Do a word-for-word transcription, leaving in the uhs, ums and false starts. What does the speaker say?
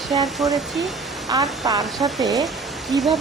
Share করেছি, আর তার সাথে কিভাবে।